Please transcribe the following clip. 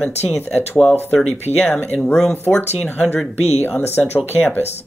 17th at 12:30 p.m. in room 1400B on the Central Campus.